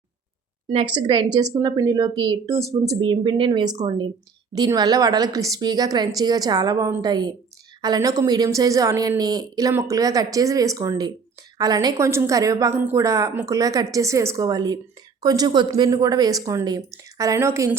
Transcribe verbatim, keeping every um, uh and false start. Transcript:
Next grind చేసుకున్న పిండిలోకి two spoons బియ్యం పిండిని వేసుకోండి. దీనివల్ల వడలు క్రిస్పీగా, క్రంచీగా చాలా బాగుంటాయి. అలానే ఒక మీడియం సైజు ఆనియన్ని ఇలా ముక్కలుగా కట్ చేసి వేసుకోండి. అలానే కొంచెం కరివేపాకును కూడా ముక్కలుగా కట్ చేసి వేసుకోవాలి. కొంచెం కొత్తిమీరని కూడా వేసుకోండి. అలానే ఒక ఇంచు.